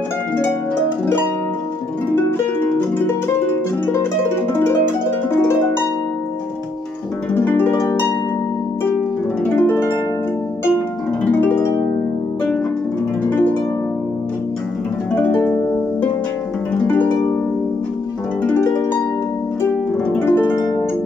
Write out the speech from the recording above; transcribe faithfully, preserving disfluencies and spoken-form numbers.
(no speech)